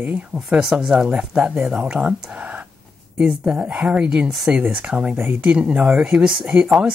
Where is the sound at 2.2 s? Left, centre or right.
Centre.